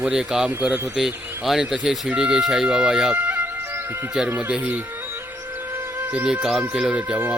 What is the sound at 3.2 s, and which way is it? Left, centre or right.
Music, right.